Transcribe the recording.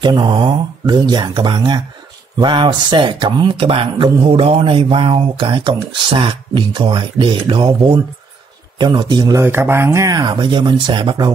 Cho nó đơn giản các bạn nha. Và sẽ cắm cái bảng đồng hồ đo này vào cái cổng sạc điện thoại để đo vôn cho nó tiện lợi các bạn nha. Bây giờ mình sẽ bắt đầu.